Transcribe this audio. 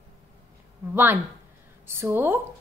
1. So,